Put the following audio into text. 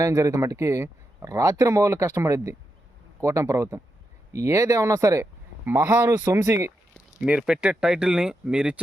జరిగితే మటుకి రాత్రి మొదలు కష్టపడిద్ది కూటమి ప్రభుత్వం. ఏదేమన్నా సరే మహాను వంశీ మీరు పెట్టే టైటిల్ని మీరు ఇచ్చే.